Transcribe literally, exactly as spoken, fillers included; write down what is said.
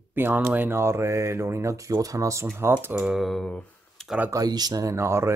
Պիանո են առել, օրինակ յոթանասուն հատ կրակայրիչներ են առել։